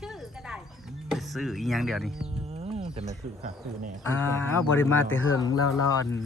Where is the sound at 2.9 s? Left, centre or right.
Centre.